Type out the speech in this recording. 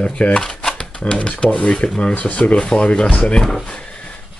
Okay. It's quite weak at the moment, so I've still got a fiberglass in it.